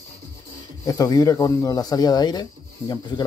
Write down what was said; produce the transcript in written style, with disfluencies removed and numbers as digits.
Esto vibra con la salida de aire y amplifica.